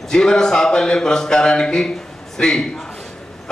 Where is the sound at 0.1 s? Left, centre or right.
Centre.